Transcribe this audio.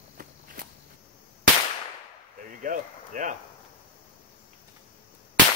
There you go. Yeah.